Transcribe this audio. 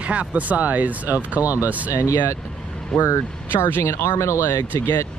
Half the size of Columbus, and yet we're charging an arm and a leg to get